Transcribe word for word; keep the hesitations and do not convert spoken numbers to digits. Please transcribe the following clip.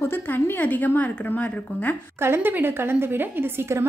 போது தண்ணி அதிகமாக இருக்கிற மாதிரி இருக்குங்க. கலந்து விட கலந்து விட இது சீக்கிரமாக.